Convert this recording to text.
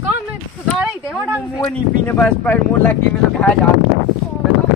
काम में सुधार ही थे ढंग से। मोय नहीं पीने बस स्प्राइट, मोय लग गई, मैं तो घर जात। मैं तो।